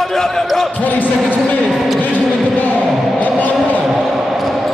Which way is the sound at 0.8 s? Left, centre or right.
Left.